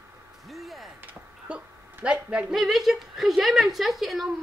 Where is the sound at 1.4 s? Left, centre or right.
Centre.